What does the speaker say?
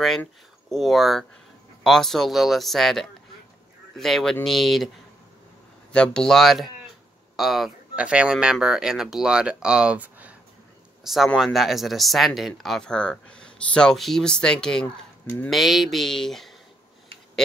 Or also Lilith said they would need the blood of a family member and the blood of someone that is a descendant of her. So he was thinking maybe.